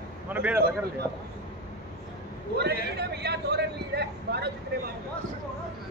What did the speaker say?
मैंने बेड़ा कर लिया। 2 रन लीड है भैया, 2 रन लीड है, 12 जितने।